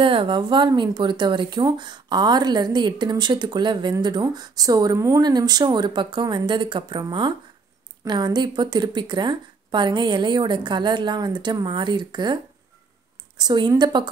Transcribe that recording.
வவ்வால் மீன் பொறுத்த வரைக்கும் 6லேருந்து 8 நிமிஷத்துக்குள்ளே வெந்துடும். ஸோ ஒரு 3 நிமிஷம் ஒரு பக்கம் வெந்ததுக்கப்புறமா நான் வந்து இப்போ திருப்பிக்கிறேன். பாருங்கள், இலையோட கலர்லாம் வந்துட்டு மாறி இருக்கு. ஸோ இந்த பக்கம்.